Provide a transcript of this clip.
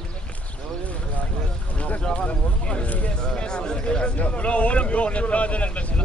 Ulan oğlum yok ne tazelenmesi.